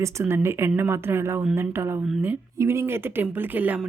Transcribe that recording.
ఇస్తుందండి. ఎండ మాత్రం ఎలా ఉందంటే అలా ఉంది. ఈవినింగ్ అయితే టెంపుల్కి వెళ్ళాము.